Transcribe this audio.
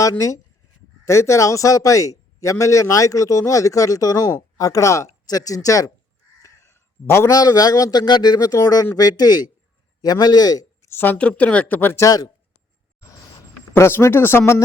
తదితర అంశాలపై ఎమ్మెల్యే నాయకులతోనూ అధికారులతోనూ అక్కడ చర్చించారు. భవనాలు వేగవంతంగా నిర్మితమవడాన్ని పెట్టి ఎమ్మెల్యే సంతృప్తిని వ్యక్తపరిచారు. ప్రెస్ మీట్కు సంబంధించి.